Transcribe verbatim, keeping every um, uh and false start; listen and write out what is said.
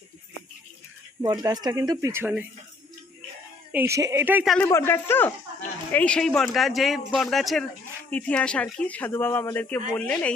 বটগাছটা কিন্তু পিছনে। এই সে এটাই তাহলে বটগাছ তো, এই সেই বটগাছ, যে বটগাছের ইতিহাস আর কি সাধু বাবা আমাদেরকে বললেন। এই।